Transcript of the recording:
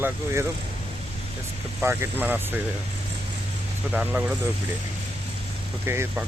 వాళ్ళకు ఏదో just pocket money వస్తుంది, సో దానిలో కూడా దోపిడీ. ఓకే, ఇది.